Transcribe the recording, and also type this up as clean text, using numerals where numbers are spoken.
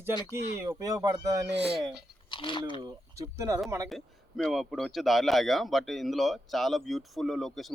వైద్యాలకి ఉపయోగపడుతుందని వీళ్ళు చెప్తున్నారు మనకి. మేము అప్పుడు వచ్చే దారిలో ఆగాం. బట్ ఇందులో చాలా బ్యూటిఫుల్ లొకేషన్.